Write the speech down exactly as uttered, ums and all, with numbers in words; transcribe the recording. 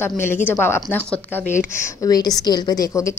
तब मिलेगी जब आप अपना खुद का wait wait scale पे देखोगे।